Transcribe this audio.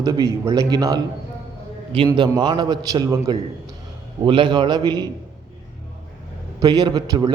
உதவி வழங்கினால் இந்த மாணவ செல்வங்கள் உலக அளவில் பெயர் பெற்று.